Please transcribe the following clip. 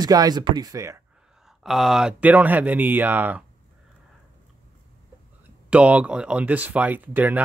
Guys are pretty fair. They don't have any dog on this fight. They're not.